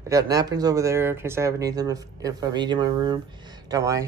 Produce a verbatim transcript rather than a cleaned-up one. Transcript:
I got napkins over there in case I ever need them if, if I'm eating in my room. Got my